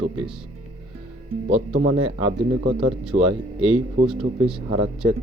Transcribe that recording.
Office. বর্তমানে আধুনিকতার ছোঁয়ায় এই পোস্ট অফিস হারাচ্ছে।